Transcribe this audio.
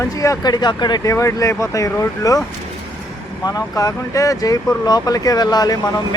మంచిగా అక్కడికి అక్కడ డివైడ్లు అయిపోతాయి రోడ్లు. మనం కాకుంటే జైపూర్ లోపలికే వెళ్ళాలి మనం.